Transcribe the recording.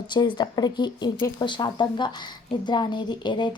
వచ్చేటప్పటికి ఎక్కువ శాతంగా నిద్ర అనేది ఏదైతే.